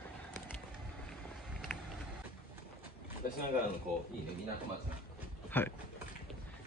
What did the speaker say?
昔ながらのこういいね、港町。はい。